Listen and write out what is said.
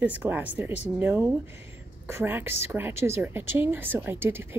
This glass, there is no cracks, scratches, or etching, so I did pick